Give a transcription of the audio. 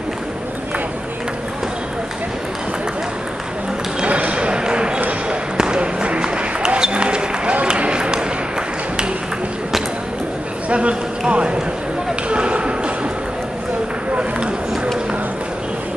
7-5.